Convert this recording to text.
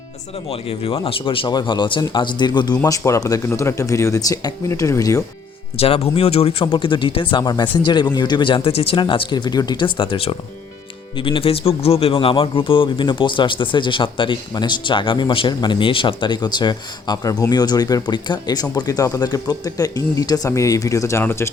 আসসালামু আলাইকুম এভরিওয়ান, আশা করি সবাই ভালো আছেন। আজ দীর্ঘ 2 মাস পর আপনাদেরকে নতুন একটা ভিডিও দিচ্ছি, 1 মিনিটের ভিডিও। যারা ভূমি ও জরিপ সম্পর্কিত ডিটেলস আমার মেসেঞ্জার এবং ইউটিউবে জানতে চেয়েছিলেন, আজকের ভিডিও ডিটেলস তাদের জন্য। বিভিন্ন ফেসবুক গ্রুপ এবং আমার গ্রুপেও বিভিন্ন পোস্ট আসতেছে যে 7 তারিখ, মানে হচ্ছে আগামী মাসের, মানে মে 7 তারিখ হচ্ছে আপনার ভূমি ও জরিপের পরীক্ষা। এই সম্পর্কিত আপনাদেরকে প্রত্যেকটা ইন ডিটেলস আমি এই ভিডিওতে জানানোর চেষ্টা।